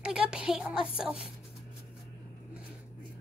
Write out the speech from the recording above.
I got paint on myself.